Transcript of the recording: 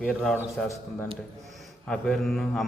పేరు రావడం శాశ్వతం అంటే ఆ పేరును.